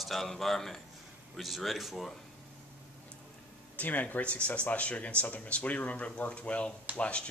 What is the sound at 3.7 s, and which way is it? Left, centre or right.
Speech, left.